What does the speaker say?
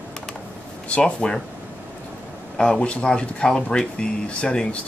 Software, which allows you to calibrate the settings.